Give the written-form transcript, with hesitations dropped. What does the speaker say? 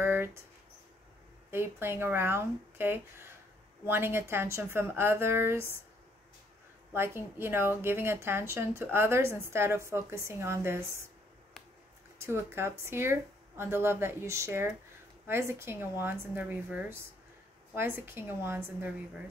They playing around, okay? Wanting attention from others, liking, you know, giving attention to others instead of focusing on this Two of Cups here, on the love that you share. Why is the King of Wands in the reverse? Why is the King of Wands in the reverse?